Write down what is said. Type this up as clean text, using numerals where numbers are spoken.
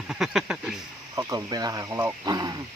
เขาเกิดเป็นอาหารของเรา